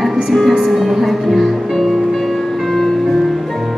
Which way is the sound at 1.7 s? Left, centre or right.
Centre.